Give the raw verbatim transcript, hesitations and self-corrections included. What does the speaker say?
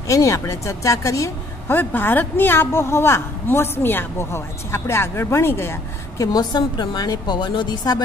એની આપણે ચર્ચા કરીએ. હવે ભારતની આબોહવા મોસમી આબોહવા છે. આપણે આગળ ભણી ગયા કે મોસમ પ્રમાણે પવનો દિશા.